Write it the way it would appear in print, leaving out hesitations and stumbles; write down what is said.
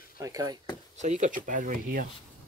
Okay, so you got your battery here.